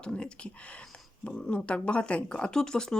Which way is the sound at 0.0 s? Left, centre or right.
Centre.